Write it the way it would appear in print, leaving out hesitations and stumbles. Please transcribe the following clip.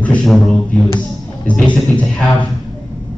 Christian worldview is basically to have